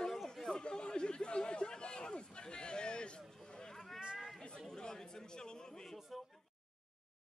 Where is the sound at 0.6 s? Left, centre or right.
Left.